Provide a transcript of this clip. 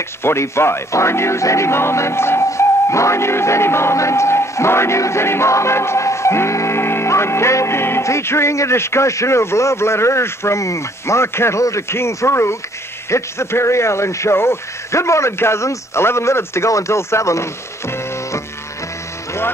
6:45. More news any moment. More news any moment. More news any moment. On KB. Featuring a discussion of love letters from Ma Kettle to King Farouk, it's the Perry Allen Show. Good morning, cousins. 11 minutes to go until 7.